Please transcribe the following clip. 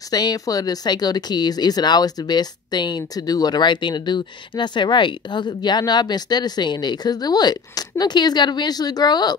Staying for the sake of the kids isn't always the best thing to do or the right thing to do. And I said, right, y'all know I've been steady saying that, because the what? Them kids got to eventually grow up.